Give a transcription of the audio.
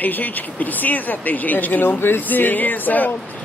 Tem gente que precisa, tem gente que não precisa.